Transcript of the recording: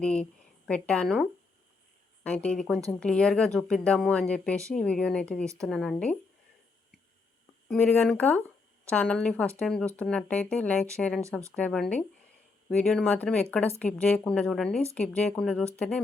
ఇది పెట్టాను. అయితే ఇది కొంచెం క్లియర్గా చూపిద్దాము అని చెప్పేసి ఈ వీడియోని అయితే తీస్తున్నానండి. మీరు కనుక ఛానల్ని ఫస్ట్ టైం చూస్తున్నట్టయితే like, share and subscribe అండి. వీడియోని మాత్రం ఎక్కడ స్కిప్ చేయకుండా చూడండి. స్కిప్ చేయకుండా చూస్తేనే.